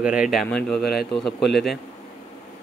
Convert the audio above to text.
वगैरह है, डायमंड वगैरह है, तो सब खोल लेते हैं।